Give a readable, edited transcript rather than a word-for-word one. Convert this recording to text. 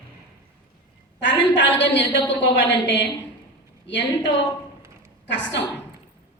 తనను తానుగా నిలదొక్కుకోవాలంటే ఎంతో కష్టం.